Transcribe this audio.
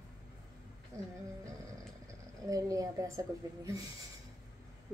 मेरे लिए यहाँ पे ऐसा कुछ भी नहीं है।